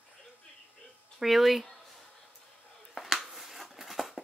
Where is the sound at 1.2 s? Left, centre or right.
Centre.